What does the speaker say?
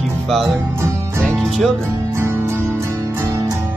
You, Father. Thank you, children.